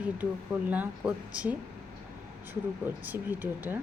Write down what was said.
Video করছি, শুরু করছি ভিডিওটা।